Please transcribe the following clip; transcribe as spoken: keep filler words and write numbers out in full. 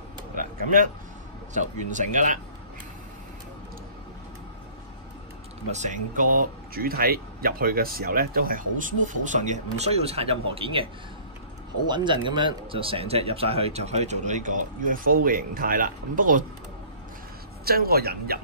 嗱，咁樣就完成㗎啦。咁啊，成個主體入去嘅時候咧，都係好 smooth 好順嘅，唔需要拆任何件嘅，好穩陣咁樣就成隻入晒去，就可以做到呢個 U F O 嘅形態啦。咁不過將個人入。